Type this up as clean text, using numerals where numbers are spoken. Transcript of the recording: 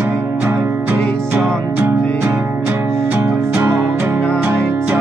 My face on the pavement. If I fall at night.